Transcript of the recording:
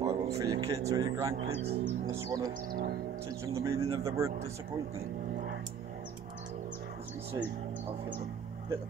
Buy one for your kids or your grandkids, unless you want to teach them the meaning of the word disappointment. As you can see, I've hit the